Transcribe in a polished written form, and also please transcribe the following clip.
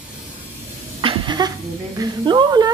No.